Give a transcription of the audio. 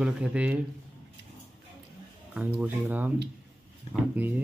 খেতে আমি বসে গেলাম ভাত নিয়ে।